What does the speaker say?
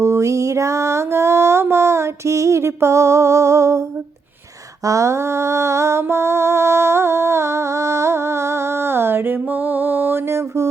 ওই রাঙা মাটির পথ। আমার মন।